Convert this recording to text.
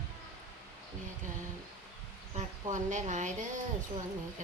แม่ก็พักผ่อนได้หลายเด้อช่วงนี้ก็